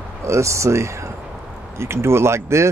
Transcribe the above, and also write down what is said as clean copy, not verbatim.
Let's see. You can do it like this.